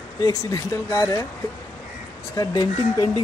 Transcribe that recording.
ये accidental car है, इसका डेंटिंग पेंटिंग।